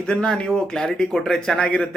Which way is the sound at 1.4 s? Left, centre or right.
Centre.